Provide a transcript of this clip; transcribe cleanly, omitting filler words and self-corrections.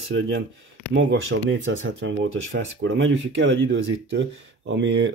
Egy ilyen magasabb 470 voltos feszkóra megy, úgyhogy kell egy időzítő, ami